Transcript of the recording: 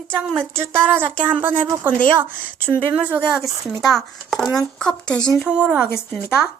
짱 맥주 따라잡기 한번 해볼 건데요. 준비물 소개하겠습니다. 저는 컵 대신 통으로 하겠습니다.